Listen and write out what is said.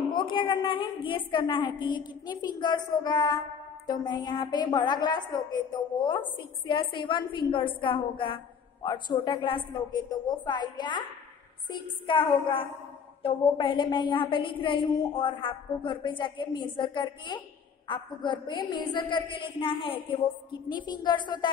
वो क्या करना है, गेस करना है कि ये कितनी फिंगर्स होगा। तो मैं यहाँ पे बड़ा ग्लास लोगे तो वो 6 या 7 फिंगर्स का होगा और छोटा ग्लास लोगे तो वो 5 या 6 का होगा। तो वो पहले मैं यहाँ पे लिख रही हूँ और आपको घर पे जाके मेजर करके, आपको घर पे मेजर करके लिखना है कि वो कितनी फिंगर्स होता।